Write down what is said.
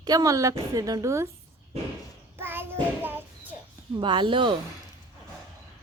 কেমন লাগছে নুডলস? ভালো লাগছে। ভালো।